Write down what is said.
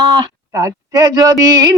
থাকতে যদি।